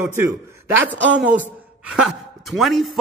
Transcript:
That's almost 25.